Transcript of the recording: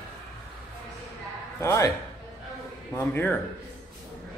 Hi, I'm here.